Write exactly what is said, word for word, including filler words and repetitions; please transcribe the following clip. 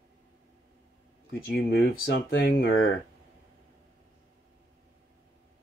Could you move something or...